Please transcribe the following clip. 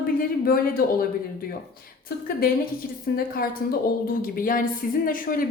Olabilir, böyle de olabilir diyor. Tıpkı değnek ikilisinde kartında olduğu gibi. Yani sizinle şöyle